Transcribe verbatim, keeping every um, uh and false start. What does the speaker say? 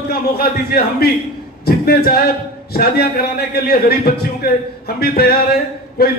का मौका दीजिए, हम भी जितने चाहे शादियां कराने के लिए गरीब बच्चियों के हम भी तैयार हैं। कोई।